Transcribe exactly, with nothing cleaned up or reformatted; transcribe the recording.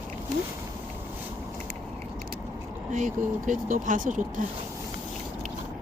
응? 아이고, 그래도 너 봐서 좋다.